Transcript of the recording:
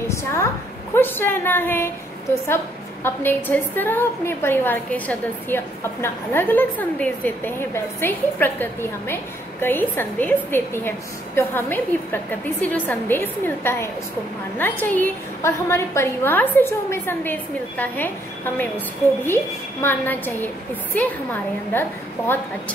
हमेशा खुश रहना है। तो सब अपने जिस तरह अपने परिवार के सदस्य अपना अलग अलग संदेश देते हैं, वैसे ही प्रकृति हमें कई संदेश देती है। तो हमें भी प्रकृति से जो संदेश मिलता है उसको मानना चाहिए और हमारे परिवार से जो हमें संदेश मिलता है हमें उसको भी मानना चाहिए। इससे हमारे अंदर बहुत अच्छा।